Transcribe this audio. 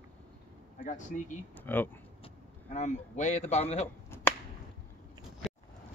I got sneaky. Oh. And I'm way at the bottom of the hill.